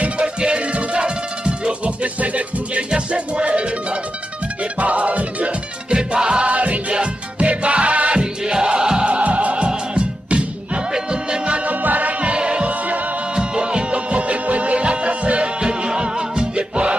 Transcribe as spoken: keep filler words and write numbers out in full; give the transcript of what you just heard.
En cualquier lugar, los bosques se destruyen, ya se mueren más. Que paren ya, que paren ya, que paren ya. Un apretón de mano para negociar, bonito porque el pueblo y la frase genial. Después.